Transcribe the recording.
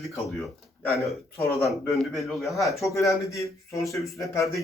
Kalıyor. Yani sonradan döndü belli oluyor. Ha, çok önemli değil. Sonuçta üstüne perde.